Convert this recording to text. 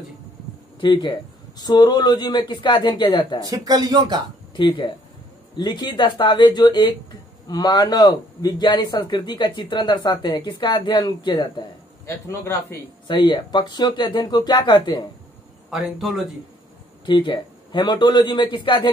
ठीक है। सोरोलॉजी में किसका अध्ययन किया जाता है? छिपकलियों का। ठीक है। लिखित दस्तावेज जो एक मानव विज्ञानी संस्कृति का चित्रण दर्शाते हैं, किसका अध्ययन किया जाता है? एथनोग्राफी। सही है। पक्षियों के अध्ययन को क्या कहते हैं? ऑर्निथोलॉजी। ठीक है। हेमाटोलॉजी में किसका अध्ययन?